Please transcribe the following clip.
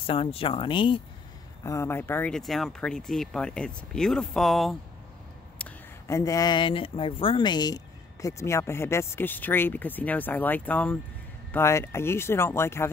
Son Johnny. I buried it down pretty deep, but it's beautiful. And then my roommate picked me up a hibiscus tree because he knows I like them. But I usually don't like having